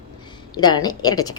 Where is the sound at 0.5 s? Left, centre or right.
Centre.